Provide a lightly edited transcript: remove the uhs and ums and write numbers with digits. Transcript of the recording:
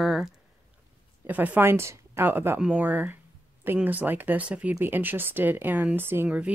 If I find out about more things like this, if you'd be interested in seeing reviews.